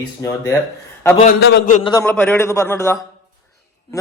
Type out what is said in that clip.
Is not there. അപ്പൊ എന്താ ബങ്കു, ഇന്നത്തെ നമ്മളെ പരിപാടി ഒന്ന് പറഞ്ഞിട്ടാ.